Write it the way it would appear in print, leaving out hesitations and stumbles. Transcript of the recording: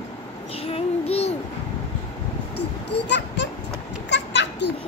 Hanging.